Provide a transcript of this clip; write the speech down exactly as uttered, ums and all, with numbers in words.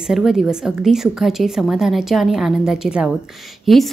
सर्व दिवस अगदी सुखाचे, समाधानाचे आणि आनंदाचे जावोत. ही.